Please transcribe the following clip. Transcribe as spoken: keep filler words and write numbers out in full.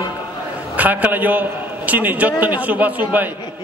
Khakalayo chini jottoni chubachu bai.